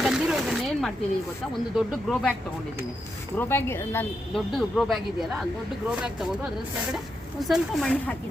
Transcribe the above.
ಬಂದಿರೋ ಇದನ್ನ ಏನು ಮಾಡ್ತೀನಿ ಗೊತ್ತಾ? ಒಂದು ದೊಡ್ಡ ಗ್ರೋ ಬ್ಯಾಗ್ ತೊಗೊಂಡಿದ್ದೀನಿ. ಗ್ರೋ ಬ್ಯಾಗ್, ನಾನು ದೊಡ್ಡ ಗ್ರೋ ಬ್ಯಾಗ್ ಇದೆಯಲ್ಲ, ಆ ದೊಡ್ಡ ಗ್ರೋ ಬ್ಯಾಗ್ ತೊಗೊಂಡು ಅದ್ರಲ್ಲಿ ಕೆಳಗಡೆ ಒಂದು ಸ್ವಲ್ಪ ಮಣ್ಣು ಹಾಕಿ.